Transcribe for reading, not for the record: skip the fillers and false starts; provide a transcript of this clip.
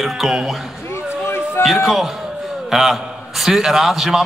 Jirkou. Jirko, jsi rád, že mám